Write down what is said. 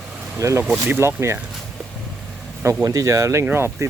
แล้วเรากด diff lock เนี่ย เราควรที่จะเร่งรอบที่